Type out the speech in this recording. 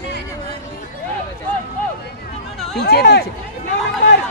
पीछे पीछे।